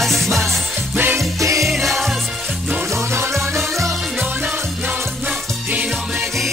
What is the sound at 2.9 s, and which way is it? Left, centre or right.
Music, right.